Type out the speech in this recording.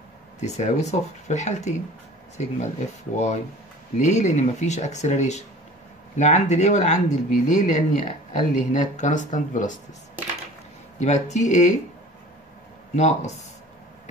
تساوي صفر في الحالتين، sigma ال Fy. ليه؟ لأن مفيش acceleration لا عند ال A ولا عند ال B. ليه؟ لأن قال لي هناك constant velocities. يبقى TA ناقص.